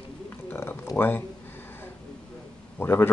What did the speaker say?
Get that out of the way. Whatever.